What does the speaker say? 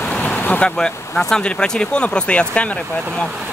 Ну, как бы, на самом деле пройти легко, но просто я с камерой, поэтому.